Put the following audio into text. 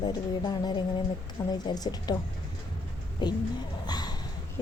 ഒരു വീടാണ്, എങ്ങനെ നിൽക്കാമെന്ന് വിചാരിച്ചിട്ട് കേട്ടോ. പിന്നെ.